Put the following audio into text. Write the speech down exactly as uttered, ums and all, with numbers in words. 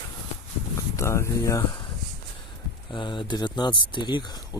Октавія, дев'ятнадцятий рік.